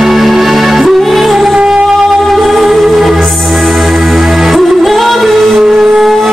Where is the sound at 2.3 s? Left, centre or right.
Centre.